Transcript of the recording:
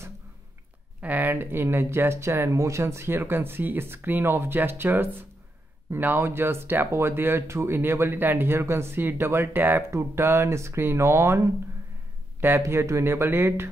And in gesture and motions, here you can see screen off gestures. Now just tap over there to enable it, and here you can see double tap to turn screen on. Tap here to enable it.